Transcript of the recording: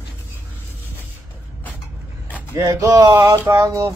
Yeah, go out and go.